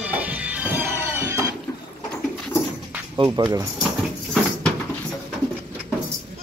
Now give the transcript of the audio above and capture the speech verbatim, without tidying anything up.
ಹೋಗಿ பார்க்கலாம்.